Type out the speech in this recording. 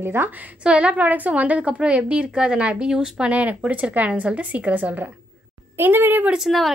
தான். ஸோ எல்லா ப்ராடக்ட்ஸும் வந்ததுக்கப்புறம் எப்படி இருக்குது, அதை நான் எப்படி யூஸ் பண்ணேன், எனக்கு பிடிச்சிருக்கா என்னன்னு சொல்லிட்டு சீக்கிரம் சொல்கிறேன். இந்த வீடியோ பிடிச்சிருந்தா.